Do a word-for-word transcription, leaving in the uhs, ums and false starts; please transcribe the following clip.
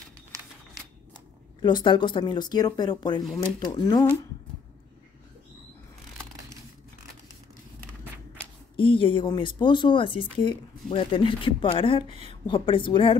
Los talcos también los quiero, pero por el momento no. Y ya llegó mi esposo, así es que voy a tener que parar o apresurar.